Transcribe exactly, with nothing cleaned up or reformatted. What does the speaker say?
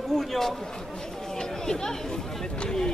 Pugno.